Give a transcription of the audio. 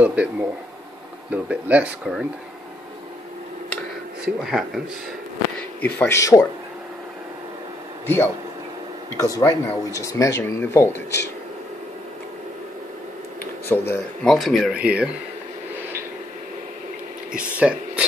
Little bit more, a little bit less current. See what happens if I short the output, because right now we're just measuring the voltage. So the multimeter here is set.